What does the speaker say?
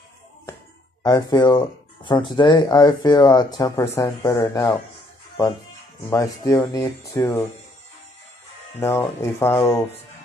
I feel from today I feel 10% better now, but I still need to know if I will.